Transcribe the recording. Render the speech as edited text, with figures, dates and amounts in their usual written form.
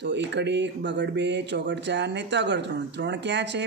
તો એકડ એક, બગડ બે, ચોગડ ચાર ને તગડ ત્રણ. ત્રણ ક્યાં છે?